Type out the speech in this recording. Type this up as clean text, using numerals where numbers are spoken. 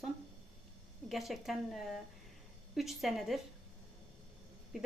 Gerçekten 3 senedir.